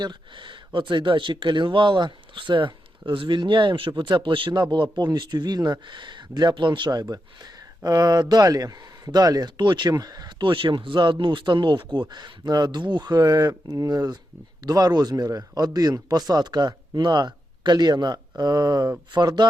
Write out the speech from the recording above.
Оцей датчик коленвала, все звільняємо, щоб оця площина була повністю вільна для планшайби. Далі точим за одну установку два розміри. Один — посадка на колено Форда.